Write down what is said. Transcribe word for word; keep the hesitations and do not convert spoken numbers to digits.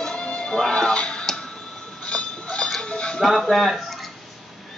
Wow. Stop that.